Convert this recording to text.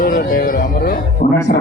Driver అమరు. ఉండండి sir.